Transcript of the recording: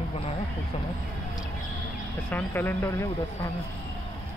बना है उस समय। सन कैलेंडर है, उधर सन।